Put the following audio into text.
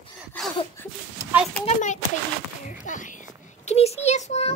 I think I might put you there, guys. Can you see us well?